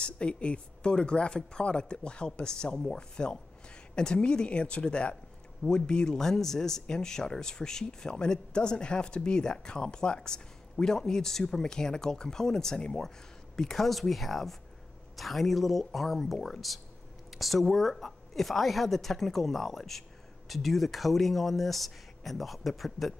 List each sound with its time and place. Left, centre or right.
0.0 s a woman's voice: left; by 16.3 s centre
16.3 s speech: centre
17.3 s a woman's voice: centre